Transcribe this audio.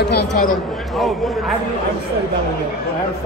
Pound title. Oh, I haven't studied that one yet. I haven't.